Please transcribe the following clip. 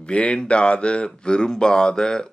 வேண்டாத, விரும்பாத.